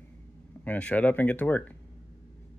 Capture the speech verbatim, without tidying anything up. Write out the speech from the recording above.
I'm gonna shut up and get to work.